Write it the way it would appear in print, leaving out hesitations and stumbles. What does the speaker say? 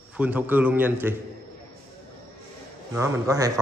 Full thổ cư luôn nha anh chị. Nó mình có hai phòng.